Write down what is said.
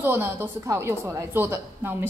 作呢都是靠右手来做的。那我们。